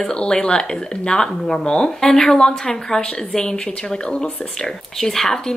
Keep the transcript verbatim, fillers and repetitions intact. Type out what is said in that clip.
Layla is not normal, and her longtime crush, Zane, treats her like a little sister. She's half demon.